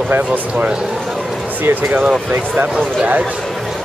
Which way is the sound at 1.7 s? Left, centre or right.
Right.